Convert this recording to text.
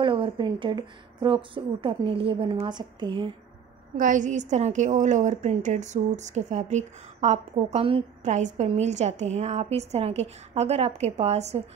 Over printed frock suit अपने लिए बनवा सकते हैं। गाइज, इस तरह के all over printed suits के फैब्रिक आपको कम प्राइस पर मिल जाते हैं। आप इस तरह के, अगर आपके पास